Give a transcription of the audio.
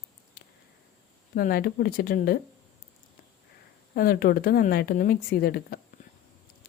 നന്നായിട്ട് പൊടിച്ചിട്ടുണ്ട്. അതിട്ട് കൊടുത്ത് നന്നായിട്ടൊന്ന് മിക്സ് ചെയ്തെടുക്കുക.